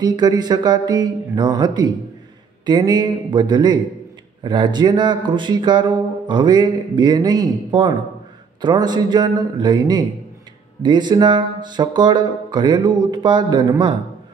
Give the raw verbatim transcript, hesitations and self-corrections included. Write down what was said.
કરી શકાતી ન હતી. તેને બદલે રાજ્યના કૃષિકારો હવે બે નહીં પણ ત્રણ સિઝન લઈને દેશના સકળ ઘરેલું ઉત્પાદનમાં.